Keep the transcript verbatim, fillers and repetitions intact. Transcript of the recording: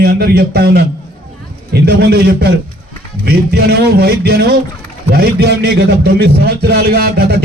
మీ అందరికి చెప్తా ఉన్నాను. ఇంతకుముందే చెప్పారు, విద్యను, వైద్యను వైద్యాన్ని గత తొమ్మిది సంవత్సరాలుగా గత.